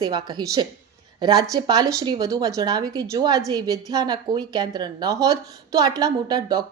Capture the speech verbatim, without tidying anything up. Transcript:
સેવા કહી છે. રાજ્યપાલ શ્રી વધુમાં જણાવ્યું કે જો આજે વિદ્યાના કોઈ કેન્દ્ર ન હોત તો આટલા મોટા.